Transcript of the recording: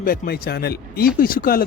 Back my channel. ഈ വിഷുക്കാലത്ത്.